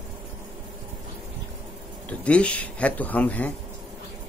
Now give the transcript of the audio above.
तो देश है तो हम हैं।